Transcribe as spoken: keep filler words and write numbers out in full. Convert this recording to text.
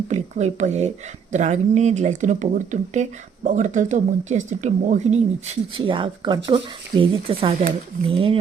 ఎక్కువైపోయాయి. రాగిణిని లలితను పొగుడుతుంటే, పొగడ్తలతో ముంచేస్తుంటే మోహిని ఛీఛీ ఆగకంటూ వేధించసాగారు. నేను.